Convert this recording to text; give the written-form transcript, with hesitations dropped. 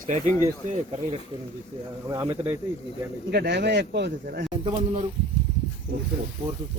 Stacking చేస్తే కర్రలు కట్టుకొని చేస్తే ఆ మెథడ్ అయితే ఇది డ్యామేజ్. ఇంకా డ్యామేజ్ ఎక్కువ అవుతుంది సార్. ఎంతమంది ఉన్నారు? 4.